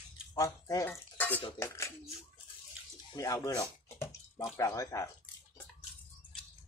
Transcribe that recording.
อ๋อเท่คือตัวเท่ ไม่เอาด้วยหรอก บางปลาให้ถ่าย